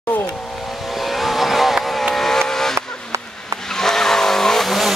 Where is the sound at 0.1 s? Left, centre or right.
Left.